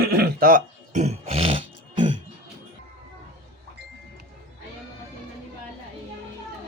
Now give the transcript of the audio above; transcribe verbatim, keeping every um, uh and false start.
To. Ayaw mo kasi maniwala eh.